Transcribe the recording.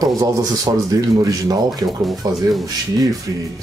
Para usar os acessórios dele no original, que é o que eu vou fazer, o chifre,